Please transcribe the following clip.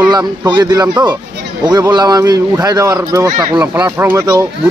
বললাম, ঠকে দিলাম তো ওকে বললাম আমি উঠাই দেওয়ার ব্যবস্থা করলাম প্ল্যাটফর্মে তো।